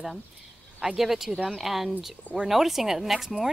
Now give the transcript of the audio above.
Them. I give it to them, and we're noticing that the next morning.